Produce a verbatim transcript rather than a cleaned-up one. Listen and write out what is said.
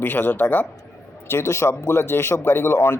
বিশ হাজার টাকা। যেহেতু সবগুলো যেসব গাড়িগুলো অন।